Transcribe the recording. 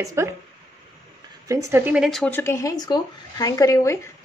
इस पर। Friends 30 minutes हो चुके हैं इसको हैंग करे हुए।